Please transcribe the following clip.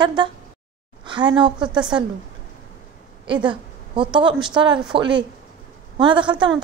ده. حان وقت التسلل. إيه ده؟ هو الطبق مش طالع لفوق ليه؟ وأنا دخلت من.